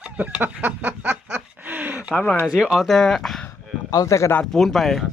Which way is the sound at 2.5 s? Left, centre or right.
Centre.